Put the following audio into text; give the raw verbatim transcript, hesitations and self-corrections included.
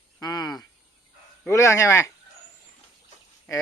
อืม รู้เรื่องใช่ไหม